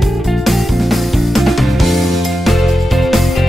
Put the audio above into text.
(no speech)